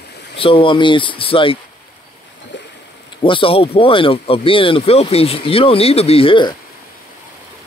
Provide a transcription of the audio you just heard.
So, I mean, it's like, what's the whole point of being in the Philippines? You don't need to be here.